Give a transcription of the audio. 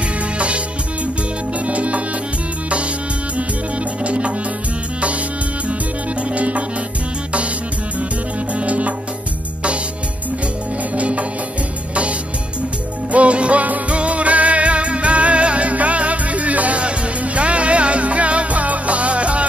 بۆ خۆم دوورەیەم نایگامیە.